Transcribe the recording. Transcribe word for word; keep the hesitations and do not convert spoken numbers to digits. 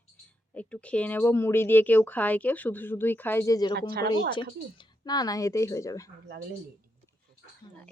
একটু খেয়ে নেবো। মুড়ি দিয়ে কেউ খায়, কেউ শুধু শুধুই খায়, যে যেরকম করে ইচ্ছে। না না, এতেই হয়ে যাবে। লাগলে।